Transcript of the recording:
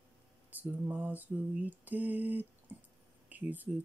つまずいて傷。